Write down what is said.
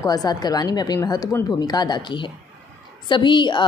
को आज़ाद करवाने में अपनी महत्वपूर्ण भूमिका अदा की है। सभी।